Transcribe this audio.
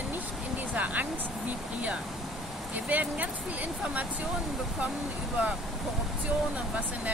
Nicht in dieser Angst vibrieren. Wir werden ganz viel Informationen bekommen über Korruption und was in der